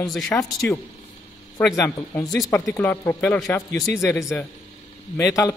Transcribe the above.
On the shaft tube, for example, on this particular propeller shaft, you see there is a metal.